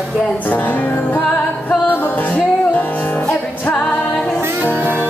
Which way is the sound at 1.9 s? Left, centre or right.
Left.